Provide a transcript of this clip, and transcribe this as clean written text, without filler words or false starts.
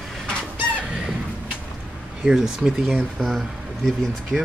Here's a Smithiantha Vivian's Gift.